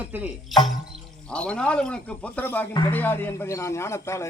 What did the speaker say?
அவனால் உனக்கு புத்திர பாக்கியம் கிடையாது என்பதை நான் ஞானத்தால்.